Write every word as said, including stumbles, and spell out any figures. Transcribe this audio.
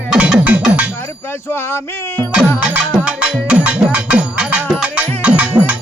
Karuppaswamy வாராரே, வாராரே.